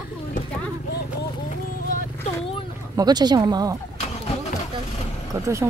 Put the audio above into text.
Mà có chơi xong mà có chơi xong.